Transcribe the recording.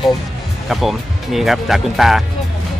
ผม ครับผมนี่ครับจากคุณตา